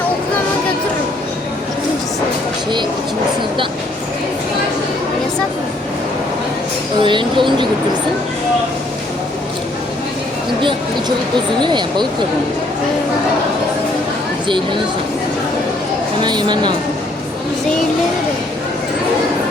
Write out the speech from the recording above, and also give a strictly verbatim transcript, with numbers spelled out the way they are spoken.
Okuluma götürürüm. İkinci sınıfta. Şey, ikinci sınıfta. Yasak mı? Öğrenci olunca götürürsün. Çünkü bu çabuk bozuluyor ya, balık ya bu. Zehirlenirsin. Hemen yemen lazım. Zehirlenirim.